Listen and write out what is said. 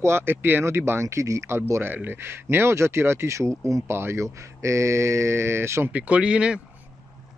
Qua è pieno di banchi di alborelle, ne ho già tirati su un paio, sono piccoline.